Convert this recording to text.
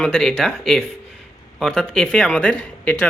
আমাদের এটা এফ, অর্থাৎ এফে আমাদের এটা।